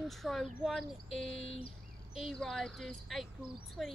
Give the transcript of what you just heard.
Intro 1E eRiders April